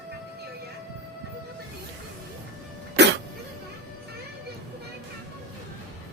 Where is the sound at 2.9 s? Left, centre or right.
Right.